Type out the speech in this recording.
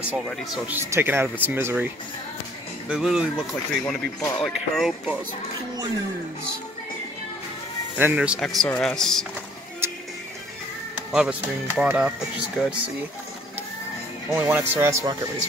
Already, so it's just taken out of its misery. They literally look like they want to be bought, like, help us, please. And then there's XRS. A lot of it's being bought up, which is good to see. Only one XRS Rocket Racer.